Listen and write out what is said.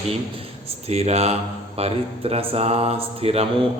స్థిర పరిత్రస, స్థిరము.